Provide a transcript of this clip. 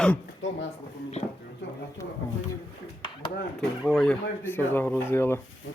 То масло поміняти, Тут двоє все загрузили.